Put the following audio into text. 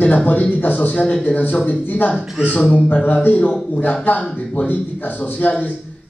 Las políticas sociales que lanzó Cristina, que son un verdadero huracán de políticas sociales.